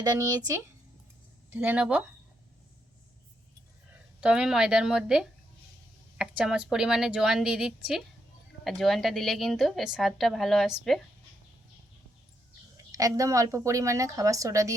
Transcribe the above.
ময়দা নিয়েছি, ঢেলে নেব। তো আমি ময়দার মধ্যে 1 চামচ পরিমাণে জোয়ান দিয়ে দিচ্ছি, আর জোয়ানটা দিলে কিন্তু এর স্বাদটা ভালো আসবে। একদম অল্প পরিমাণে খাবার সোডা দিয়ে।